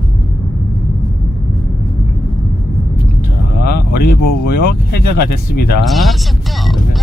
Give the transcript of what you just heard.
자, 어린이 보호구역 해제가 됐습니다.